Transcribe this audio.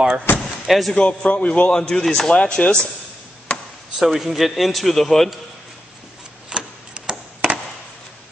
As you go up front, we will undo these latches so we can get into the hood.